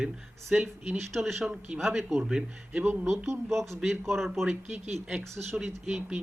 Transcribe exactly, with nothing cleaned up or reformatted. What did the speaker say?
Self installation কিভাবে করবেন এবং নতুন বক্স বের করার পরে কি কি অ্যাক্সেসরিজ এই।